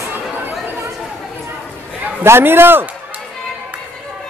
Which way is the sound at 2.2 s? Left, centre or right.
Right.